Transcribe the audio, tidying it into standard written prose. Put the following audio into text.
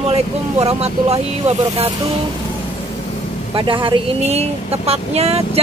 Assalamualaikum warahmatullahi wabarakatuh. Pada hari ini, tepatnya